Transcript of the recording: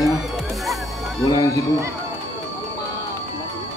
Goreng situ.